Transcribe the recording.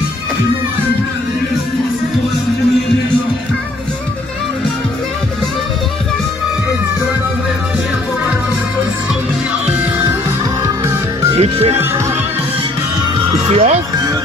Sieht sie aus?